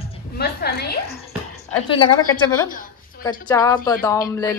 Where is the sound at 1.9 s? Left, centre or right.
Centre.